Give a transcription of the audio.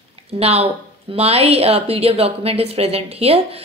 Now my PDF document is present here.